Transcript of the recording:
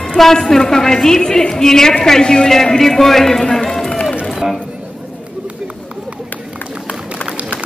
Классный руководитель Нелепко Юлия Григорьевна.